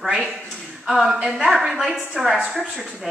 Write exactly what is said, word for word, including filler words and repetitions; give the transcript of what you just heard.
Right? Um, and that relates to our scripture today.